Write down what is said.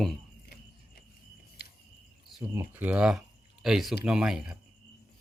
ซุปมะเขือ เอ้ย ซุปหน่อไม้ครับ